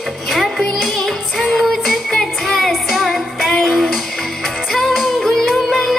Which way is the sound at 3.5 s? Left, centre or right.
Centre.